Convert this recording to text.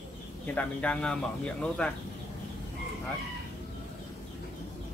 Hiện tại mình đang mở miệng nốt ra. Đấy.